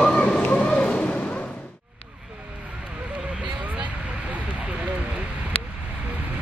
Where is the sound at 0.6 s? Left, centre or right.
Left.